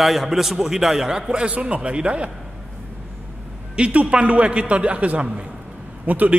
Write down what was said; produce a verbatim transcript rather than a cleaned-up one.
Bila sebut hidayah, Al-Quran sunnah lah hidayah. Itu panduan kita di akhir zaman. Untuk di